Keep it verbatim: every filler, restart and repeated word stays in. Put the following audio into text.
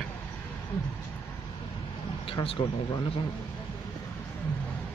Car's going all round about.